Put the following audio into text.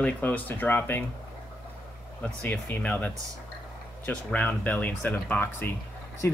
Really close to dropping. Let's see a female that's just round belly instead of boxy. See,